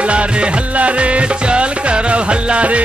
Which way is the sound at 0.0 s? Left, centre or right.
Right.